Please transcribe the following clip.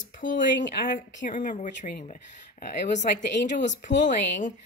Pulling, I can't remember which reading, but it was like the angel was pulling.